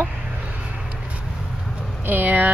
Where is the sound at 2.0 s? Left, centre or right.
Right.